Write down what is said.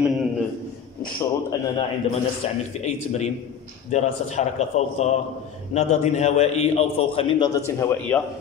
من الشروط أننا عندما نستعمل في أي تمرين دراسة حركة فوق نضد هوائي أو فوق منضدة هوائية.